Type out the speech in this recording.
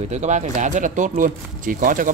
Gửi tới các bác cái giá rất là tốt luôn, chỉ có cho các.